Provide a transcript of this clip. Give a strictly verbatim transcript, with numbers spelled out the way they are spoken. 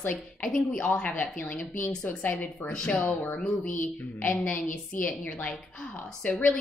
Like, I think we all have that feeling of being so excited for a show or a movie, Mm-hmm. and then you see it and you're like, oh, so really.